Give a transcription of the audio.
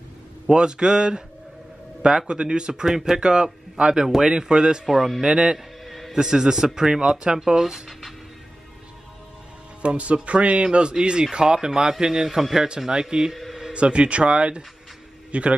What's good? Back with the new Supreme pickup. I've been waiting for this for a minute. This is the Supreme Uptempos from Supreme. It was easy cop in my opinion compared to Nike. So if you tried, you could have